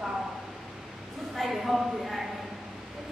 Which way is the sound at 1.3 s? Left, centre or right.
Centre.